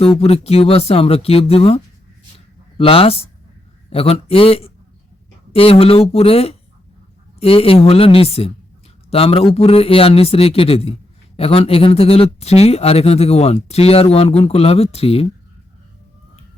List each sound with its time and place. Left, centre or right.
0.2 s speech: left